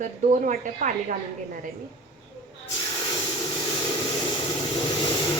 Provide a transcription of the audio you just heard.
तर 2 वाट्या पाणी घालून घेणार आहे मी.